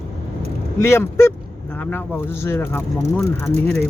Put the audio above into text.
เหลี่ยมปิ๊บนะครับนะเบาซื่อๆนะครับมองนุ่นหันนี้ให้ได้